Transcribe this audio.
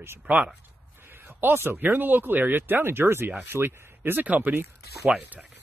Product. Also, here in the local area, down in Jersey actually, is a company, Quietech.